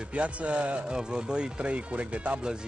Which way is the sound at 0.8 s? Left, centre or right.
Centre.